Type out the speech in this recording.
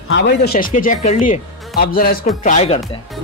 हाँ भाई, तो शशके चेक कर लिए, अब ज़रा इसको ट्राई करते हैं।